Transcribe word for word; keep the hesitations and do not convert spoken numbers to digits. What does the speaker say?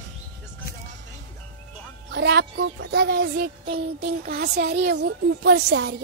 और आपको पता है गाइस ये टिंग टिंग कहाँ से आ रही है? वो ऊपर से आ रही है।